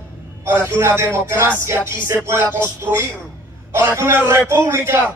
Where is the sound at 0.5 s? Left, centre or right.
Right.